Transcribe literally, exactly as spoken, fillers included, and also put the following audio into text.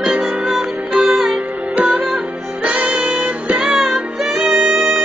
Middle of the night, wanna save them.